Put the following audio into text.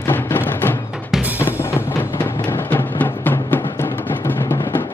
(no speech)